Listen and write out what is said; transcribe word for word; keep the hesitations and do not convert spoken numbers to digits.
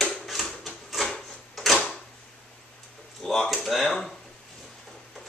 Lock it down.